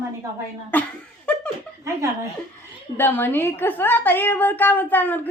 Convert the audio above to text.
आणि का होईना, हाय का नाही? दमानी कसं आता येळभर काम चालणार.